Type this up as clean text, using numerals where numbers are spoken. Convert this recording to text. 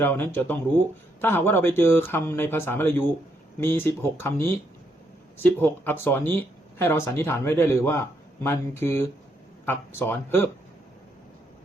เรานั้นจะต้องรู้ ถ้าหากว่าเราไปเจอคำในภาษามลายูมี 16 คำนี้ 16 อักษรนี้ให้เราสันนิษฐานไว้ได้เลยว่า มันคือ อักษรเพิ่ม